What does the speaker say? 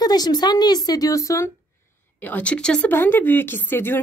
Arkadaşım sen ne hissediyorsun? Açıkçası ben de büyük hissediyorum.